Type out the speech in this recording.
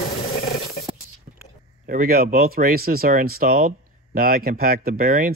There we go. Both races are installed. Now I can pack the bearings.